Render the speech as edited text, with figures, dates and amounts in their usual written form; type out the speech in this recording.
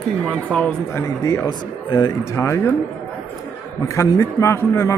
Cooking 1000, eine Idee aus Italien. Man kann mitmachen, wenn man